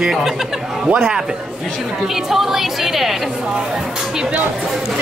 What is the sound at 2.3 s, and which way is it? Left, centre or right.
Speech, centre.